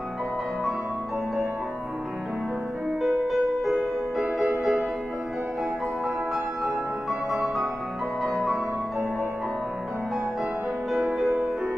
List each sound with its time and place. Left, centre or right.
3.0 s music: centre
6.0 s music: centre
10.9 s music: centre